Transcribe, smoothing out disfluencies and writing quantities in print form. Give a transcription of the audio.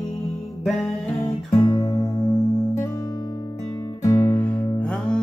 Back home.